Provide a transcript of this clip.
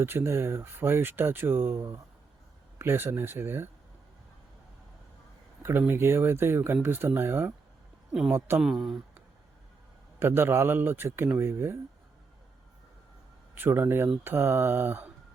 వచ్చింది 5 statue place అనేసి ఇది. ఇక్కడ మీకు ఏవైతే ఇవి కనిపిస్తున్నాయో మొత్తం పెద్ద రాళ్ళల్లో చెక్కినవి ఇవి. చూడండి ఎంత.